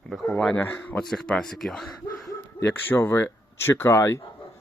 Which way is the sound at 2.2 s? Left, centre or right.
Left.